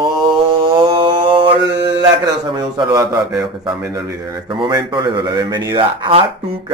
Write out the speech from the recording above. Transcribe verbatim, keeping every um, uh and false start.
Hola, queridos amigos, un saludo a todos aquellos que están viendo el video en este momento. Les doy la bienvenida a tu canal.